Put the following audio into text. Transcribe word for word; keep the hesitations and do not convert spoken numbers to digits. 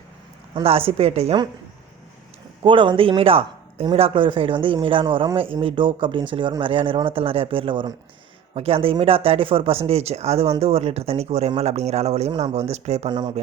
அந்த அசிபேட்டையும் கூட வந்து இமிடா இமிடா குளோரிஃபைடு வந்து இமிடான்னு வரும், இமிடோக் அப்படின்னு சொல்லி வரும், நிறையா நிறுவனத்தில் நிறையா பேரில் வரும். ஓகே, அந்த imida thirty four percentage அது வந்து ஒரு லிட்டர் தண்ணிக்கு ஒரு எம்எல் அப்படிங்கிற அளவுலையும் நம்ம வந்து ஸ்ப்ரே பண்ணோம் அப்படின்னா.